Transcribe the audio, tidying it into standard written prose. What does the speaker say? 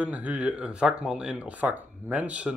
Huur je een vakman in of vakmensen.